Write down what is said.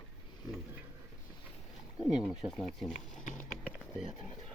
Та ні, воно зараз на цьому стоятиме.